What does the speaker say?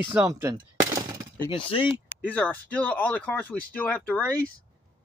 Something. You can see, these are still all the cars we still have to race.